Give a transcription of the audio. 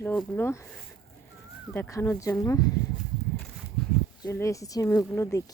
ওগুলো দেখানোর জন্য চলে এসেছি আমি, ওগুলো দেখি।